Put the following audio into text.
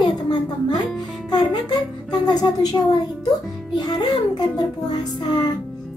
Ya teman-teman, karena kan tanggal 1 Syawal itu diharamkan berpuasa.